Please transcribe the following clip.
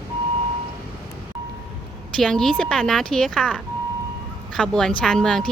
เที่ยง 28 นาทีค่ะ ขบวนชานเมืองท